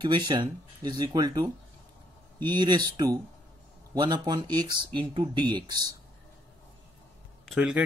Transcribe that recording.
Equation is equal to e raised to 1 upon x into dx. So you'll get.